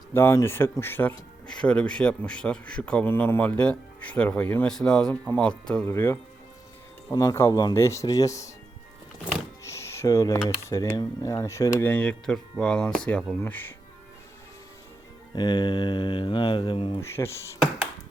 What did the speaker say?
Daha önce sökmüşler. Şöyle bir şey yapmışlar. Şu kablo normalde şu tarafa girmesi lazım ama altta duruyor. Ondan kablonu değiştireceğiz. Şöyle göstereyim. Yani şöyle bir enjektör bağlantısı yapılmış. Nerede bu işler?